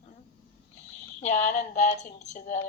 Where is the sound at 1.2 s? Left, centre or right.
Left.